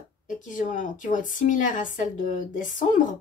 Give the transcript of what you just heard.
et qui vont être similaires à celles de décembre.